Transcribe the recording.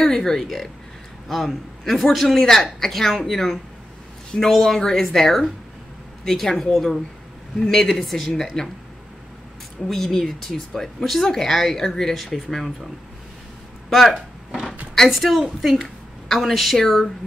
Very, very good. Unfortunately, that account, you know, no longer is there. The account holder made the decision that, no, we needed to split, which is okay. I agreed I should pay for my own phone. But I still think I want to share.